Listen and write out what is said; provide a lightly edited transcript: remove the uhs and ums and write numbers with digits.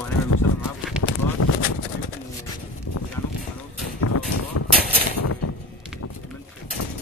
وهنعمل مسابقة معاكم في الفطار ليكم ودعمكم هنوصل ان شاء الله. وزي ما أنتم شايفين.